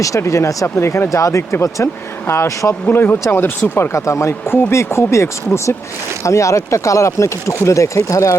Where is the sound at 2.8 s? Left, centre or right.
Left.